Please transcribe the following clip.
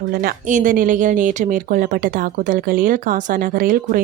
இந்த நிலையில் நேற்று மேற்கொள்ளப்பட்ட தாக்குதல்களில் காசா நகரில்